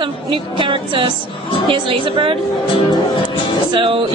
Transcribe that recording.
Some new characters. Here's Laserbird. So